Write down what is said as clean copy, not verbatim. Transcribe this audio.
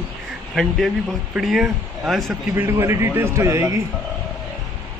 फंटियाँ भी बहुत पड़ी हैं, आज सबकी build quality test हो जाएगी।